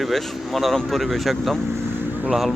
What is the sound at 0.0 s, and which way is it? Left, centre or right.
Speech, centre.